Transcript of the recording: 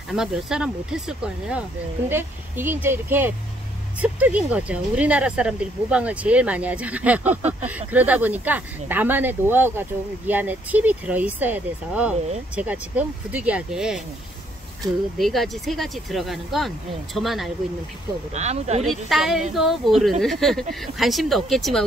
아마 몇 사람 못했을 거예요. 네. 근데 이게 이제 이렇게 습득인 거죠. 우리나라 사람들이 모방을 제일 많이 하잖아요. 그러다 보니까 네. 나만의 노하우가 좀 이 안에 팁이 들어 있어야 돼서 네. 제가 지금 부득이하게 그 네 가지, 세 가지 들어가는 건 저만 알고 있는 비법으로. 아무도 우리 딸도 모르는 관심도 없겠지만.